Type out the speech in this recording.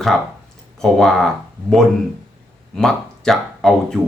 ครับ เพราะว่าบน มักจะเอาอยู่